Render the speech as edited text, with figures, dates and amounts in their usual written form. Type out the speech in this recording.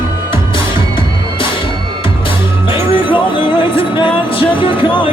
ไม่เรียกร้องอะไรทั้งนั้นฉันก็ขอให้